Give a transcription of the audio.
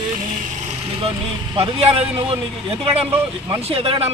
నీ పరిధి అనేది నువ్వు నీకు ఎదగడంలో, మనిషి ఎదగడంలో.